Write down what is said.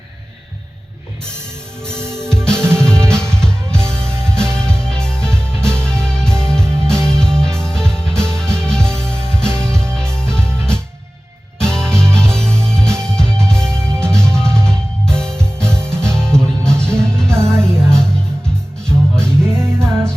우리 멋진 날이야 저 머리에.